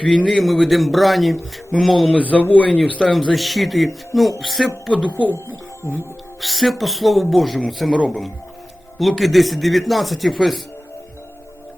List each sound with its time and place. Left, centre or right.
0.3 s speech: centre
2.1 s speech: left
3.0 s speech: centre
5.0 s speech: left
6.4 s speech: centre